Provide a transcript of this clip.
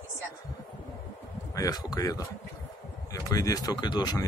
А я сколько еду? Я, по идее, столько и должен.